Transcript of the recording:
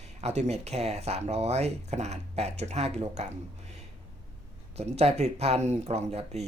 Ultimate Care 300 ขนาด 8.5 กิโลกรัม สนใจผลิตภัณฑ์กล่องหยอดเหรี